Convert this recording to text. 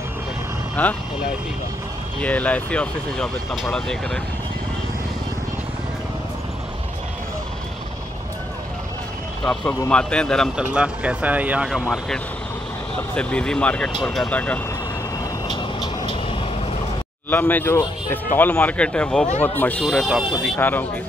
हाँ, LIC का। ये LIC office है जो आप इतना बड़ा देख रहे हैं। तो आपको घुमाते हैं धर्मतल्ला कैसा है यहाँ का मार्केट, सबसे बिजी मार्केट कोलकाता का। धर्मतल्ला में जो स्टॉल मार्केट है वो बहुत मशहूर है, तो आपको दिखा रहा हूँ कि।